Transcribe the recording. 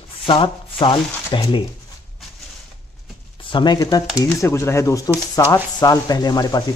7 साल पहले, समय कितना तेजी से गुजरा है दोस्तों, 7 साल पहले हमारे पास ये।